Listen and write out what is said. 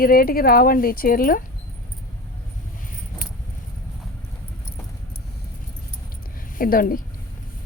ఈ రేటుకి రావండి ఈ చీరలు. ఇదండి.